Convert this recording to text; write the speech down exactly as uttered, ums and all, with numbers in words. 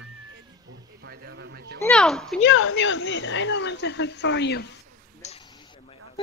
O pai dela vai meter um No, you, you, I don't want to hug for you.